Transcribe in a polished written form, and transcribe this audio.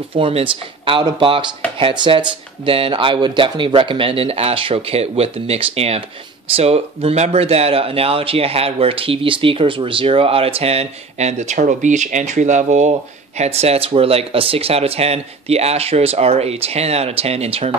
Performance out-of-box headsets, then I would definitely recommend an Astro kit with the MixAmp. So remember that analogy I had where TV speakers were 0 out of 10 and the Turtle Beach entry-level headsets were like a 6 out of 10. The Astros are a 10 out of 10 in terms